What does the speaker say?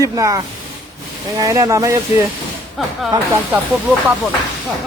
บนา ยังไงแน่นอนไหม FC ทางการจับปุ๊บรู้ปั๊บหมด